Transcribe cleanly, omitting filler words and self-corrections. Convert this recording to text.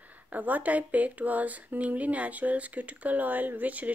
What I picked was Nimli Naturals Cuticle Oil, which